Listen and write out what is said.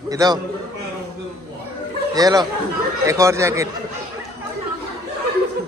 इधर ये लो एक और जैकेट।